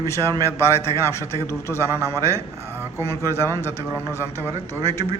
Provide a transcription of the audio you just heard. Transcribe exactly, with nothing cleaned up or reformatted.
ভিসার মেয়াদ বাড়াই থাকেন আপনার থেকে দ্রুত জানান আমারে, কমেন্ট করে জানান যাতে করে অন্য জানতে পারে। তো আমি একটু।